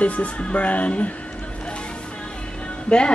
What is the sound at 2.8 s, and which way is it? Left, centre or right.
Speech, left.